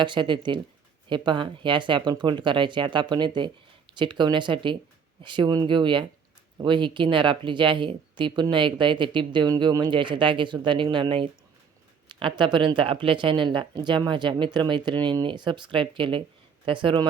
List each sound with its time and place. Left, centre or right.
0.0 s speech: centre